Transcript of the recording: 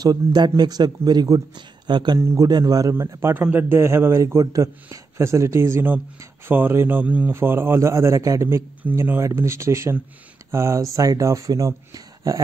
So that makes a very good environment. Apart from that, they have a very good facilities, for all the other academic, administration side of.